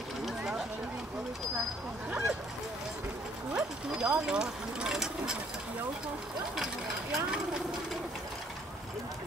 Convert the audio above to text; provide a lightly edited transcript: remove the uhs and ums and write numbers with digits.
Gut, ja. Ja.